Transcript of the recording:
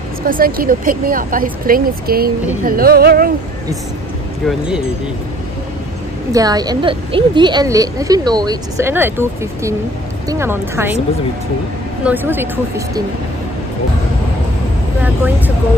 This person came to pick me up, but he's playing his game. Hey. Hello. You're late already. Yeah, I ended. Did it end late? Actually, no, it's ended at 2:15. I think I'm on time. It's supposed to be 2? No, it's supposed to be 2:15. Oh. We are going to go